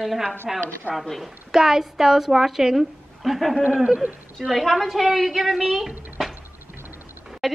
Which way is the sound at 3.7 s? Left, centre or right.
Centre.